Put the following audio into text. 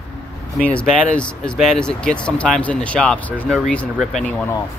I mean, as bad as it gets sometimes in the shops, there's no reason to rip anyone off.